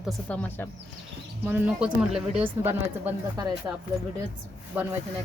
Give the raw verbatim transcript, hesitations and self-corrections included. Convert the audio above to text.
तसं तमाशा. म्हणून नकोच म्हटलं, व्हिडिओज बनवायचं बंद करायचं, आपलं व्हिडिओज बनवायचे नाही.